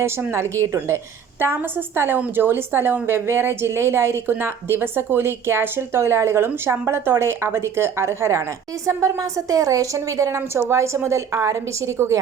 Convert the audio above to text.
നിർദ്ദേശം നൽകിയിട്ടുണ്ട്. താമസ സ്ഥലവും ജോലിസ്ഥലവും വെവ്വേറെ ജില്ലയിലായിരിക്കുന്ന ദിവസക്കൂലി, കാഷ്വൽ തൊഴിലാളികളും ശമ്പളത്തോടെ അവധിക്ക് അർഹരാണ്. ഡിസംബർ മാസത്തെ റേഷൻ വിതരണം ചൊവ്വാഴ്ച മുതൽ ആരംഭിച്ചിരിക്കുകയാണ്.